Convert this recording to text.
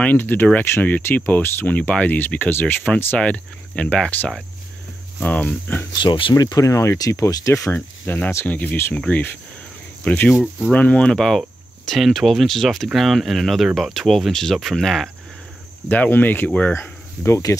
Find the direction of your T-posts when you buy these, because there's front side and back side. So if somebody put in all your T-posts different, then that's going to give you some grief. But if you run one about 10, 12 inches off the ground and another about 12 inches up from that, that will make it where the goat gets